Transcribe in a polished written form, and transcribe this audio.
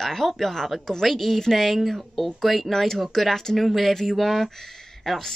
I hope you'll have a great evening, or great night, or good afternoon, wherever you are. And I'll